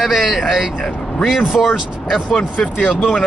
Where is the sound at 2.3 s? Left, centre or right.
Left.